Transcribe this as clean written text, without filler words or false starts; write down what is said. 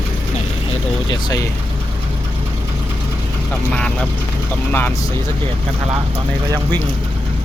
นี่ HO 74ตำนานครับตำนานศรีสะเกษกันทละ ตอนนี้ก็ยังวิ่ง